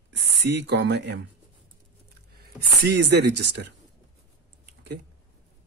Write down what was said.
C comma M. C is the register. Okay.